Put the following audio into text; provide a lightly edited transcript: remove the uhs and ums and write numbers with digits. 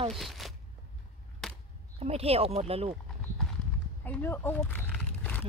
ทำไมเทออกหมดแล้วลูก Hij doet op.